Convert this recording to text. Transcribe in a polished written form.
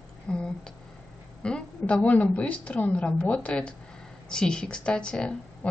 Вот. Ну, довольно быстро он работает. Тихий, кстати.